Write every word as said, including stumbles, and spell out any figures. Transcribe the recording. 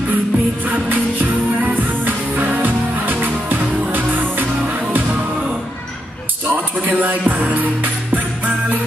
Beat, beat, drop, get your ass on the floor. Start twerking like Miley. Like Miley.